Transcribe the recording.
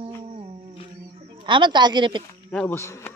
Aman ta agi dapit. Na ubos.